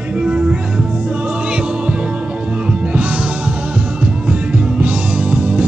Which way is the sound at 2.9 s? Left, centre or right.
Right.